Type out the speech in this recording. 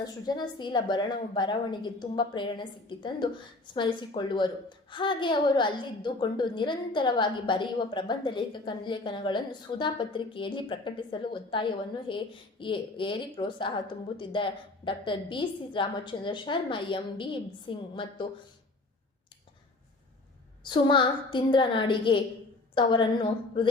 ಸೃಜನಶೀಲ ಬರವಣಿಗೆ ತುಂಬ ಪ್ರೇರಣೆ ಸಿಕ್ಕಿತೆಂದು ಸ್ಮರಿಸಿಕೊಳ್ಳುವರು. ಹಾಗೆ ಅವರು ಅಲ್ಲಿದ್ದುಕೊಂಡು ನಿರಂತರವಾಗಿ ಬರೆಯುವ ಪ್ರಬಂಧ ಲೇಖನಗಳನ್ನು ಸುಧಾ ಪತ್ರಿಕೆಯಲ್ಲಿ ಪ್ರಕಟಿಸಲು ಒತ್ತಾಯವನ್ನು ಹೇರಿ ಪ್ರೋತ್ಸಾಹ ತುಂಬುತ್ತಿದ್ದ Doctor B.C. Ramachandra Sharma, M.B. Singh ಮತ್ತು ಸುಮಾ ತಿಂದ್ರನಾಡಿಗೆ ಅವರನ್ನು.